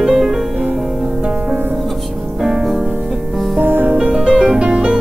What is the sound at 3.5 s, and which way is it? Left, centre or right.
Music, right.